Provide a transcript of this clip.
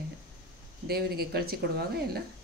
ದೇವರಿಗೆ ಕಳಿಸಿಕೊಡುವಾಗ ಎಲ್ಲ.